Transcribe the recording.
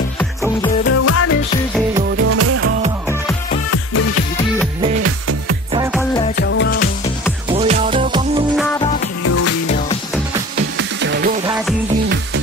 总觉得外面世界有多美好，用几滴眼泪才换来骄傲。我要的光荣，哪怕只有一秒。角落太寂静。